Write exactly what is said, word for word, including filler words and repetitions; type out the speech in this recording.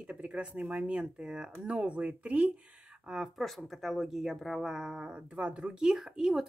Какие-то прекрасные моменты. Новые три. В прошлом каталоге я брала два других. И вот